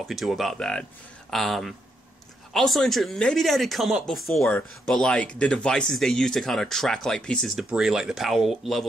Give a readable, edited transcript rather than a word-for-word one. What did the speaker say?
To about that. Also, maybe that had come up before, but like the devices they use to kind of track like pieces of debris, like the power level.